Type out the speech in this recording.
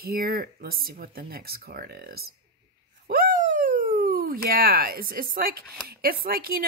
Here, let's see what the next card is. Woo! Yeah, it's like, you